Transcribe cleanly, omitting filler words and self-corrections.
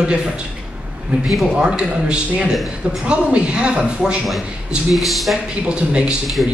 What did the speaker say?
Different. I mean, people aren't going to understand it. The problem we have, unfortunately, is we expect people to make security